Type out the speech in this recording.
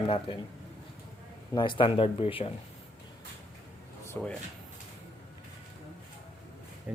Natin na standard version. So, ayan. Yan.